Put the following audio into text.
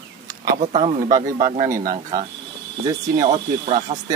Abo tamni bagwi baknani nangkha je chini o Tripura haste.